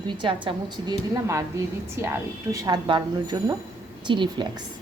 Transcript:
2 চা চামচ দিয়ে দিলাম। আর দিয়ে দিচ্ছি আর একটু স্বাদ বাড়ানোর জন্য চিলি ফ্লেক্স।